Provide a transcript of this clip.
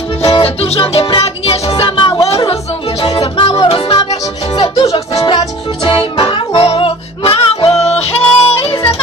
Za dużo mnie pragniesz, za mało rozumiesz, za mało rozmawiasz, za dużo chcesz brać, chciej mało, mało, hej, za